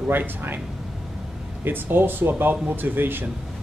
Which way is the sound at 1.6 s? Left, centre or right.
Right.